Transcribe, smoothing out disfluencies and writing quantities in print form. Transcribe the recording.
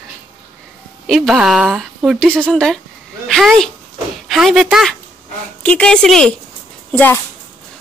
এই বা, ফূৰ্তি চাচোন তাৰ। হাই হাই বেটা, কি কৈ আছিলি? যা।